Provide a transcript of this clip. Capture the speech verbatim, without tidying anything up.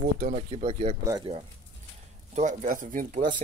Voltando aqui para aqui, para aqui, ó. Então, essa vindo por